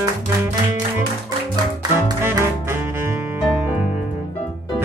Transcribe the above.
(no speech)